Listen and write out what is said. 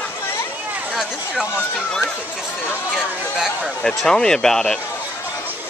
God, this would almost be worth it just to get the back rub. Hey, tell me about it.